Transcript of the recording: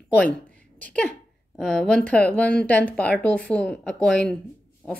coin, ठीक है, 1/10 part of a coin of।